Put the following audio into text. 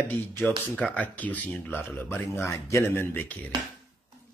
D Jobs, n ka accuse ɲiŋ dulaa to le, bari ŋa a je le meŋ be keeriŋ.